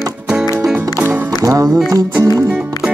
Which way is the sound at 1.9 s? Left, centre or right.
Right.